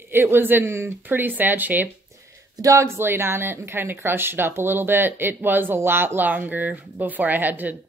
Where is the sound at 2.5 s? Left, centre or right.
Right.